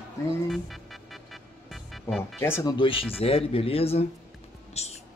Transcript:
Tem. Ó, essa é no 2XL, beleza?